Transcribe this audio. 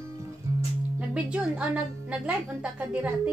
Nag-video o nag-live unta ka dira te.